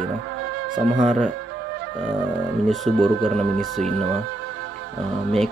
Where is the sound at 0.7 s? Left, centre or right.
Centre.